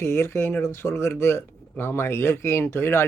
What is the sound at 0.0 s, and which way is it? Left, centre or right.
Speech, left.